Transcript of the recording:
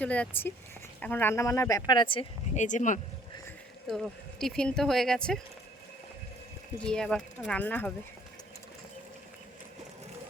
চলে যাচ্ছি, এখন রান্না বান্নার ব্যাপার আছে। এই যে মা, তো টিফিন তো হয়ে গেছে, গিয়ে আবার রান্না হবে।